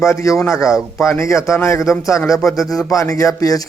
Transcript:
घेऊ नका. पाणी घेताना एकदम चांगल्या पद्धतीचं पाणी घ्या. pH.